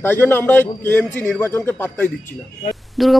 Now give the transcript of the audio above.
তাই জন্য আমরা এই কেএমসি নির্বাচনকে পাত্তাই দিচ্ছি না। দুর্গা।